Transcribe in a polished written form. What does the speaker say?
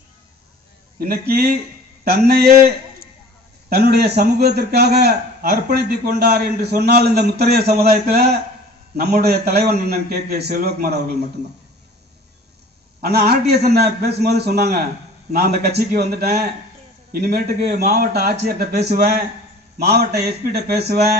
இன்னைக்கு தன்னையே தன்னுடைய சமூகத்திற்காக அர்ப்பணித்துக் கொண்டார் என்று சொன்னால் இந்த முத்தரையர் சமுதாயத்தில் நம்முடைய தலைவன் அண்ணன் கே செல்வகுமார் அவர்கள் மட்டும்தான். அண்ணா RTS அண்ணன் பேசும்போது சொன்னாங்க, நான் அந்த கட்சிக்கு வந்துட்டேன், இனிமேட்டுக்கு மாவட்ட ஆட்சியர்கிட்ட பேசுவேன், மாவட்ட எஸ்பிட்ட பேசுவேன்.